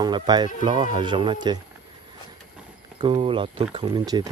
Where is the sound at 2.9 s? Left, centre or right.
Centre.